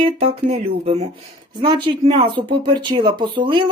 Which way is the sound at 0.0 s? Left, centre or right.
Right.